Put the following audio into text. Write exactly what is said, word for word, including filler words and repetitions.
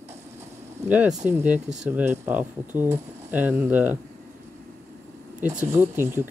Yeah, Steam Deck is a very powerful tool, and uh, it's a good thing. You